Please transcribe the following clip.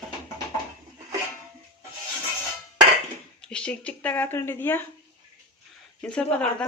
ಎಷ್ಟು ಚಿಕ್ಕ ಚಿಕ್ಕದಾಗಿ ಹಾಕೊಂಡಿದ್ಯಾ? ಇನ್ನು ಸ್ವಲ್ಪ ದೊಡ್ಡದಾಗಿ.